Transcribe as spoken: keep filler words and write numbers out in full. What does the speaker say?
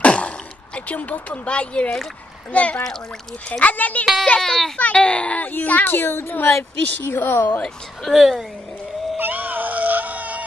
I jump up and bite your head, and then bite one of your tentacles. And then it sets on fire. Uh, you killed my fishy heart.